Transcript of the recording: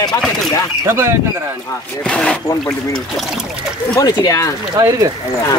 Box எடுத்துடா. ரப்ப எடுத்து வந்துடுறேன். ஃபோன் பண்ணிட்டு மீன் ஃபோன் வச்சுக்கிறியா? ஆ இருக்கு.